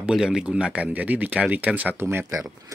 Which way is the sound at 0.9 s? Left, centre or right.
Right.